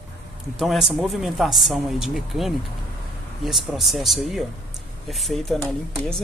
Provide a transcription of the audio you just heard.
Então essa movimentação aí de mecânica e esse processo aí, ó, é feita na limpeza.